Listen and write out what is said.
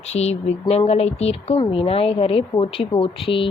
விக்னங்களை தீர்க்கும் விநாயகரே போற்றி போற்றி.